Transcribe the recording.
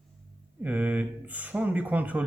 Son bir kontrol.